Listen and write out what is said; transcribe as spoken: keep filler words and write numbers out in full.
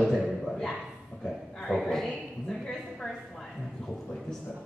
To everybody. Yes. Okay. All right, ready? So here's the first one. I can hold it like this though.